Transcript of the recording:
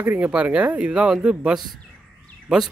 பார்க்குறீங்க பாருங்கள், இதுதான் வந்து பஸ்.